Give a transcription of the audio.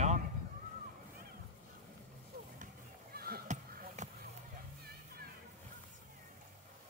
Down.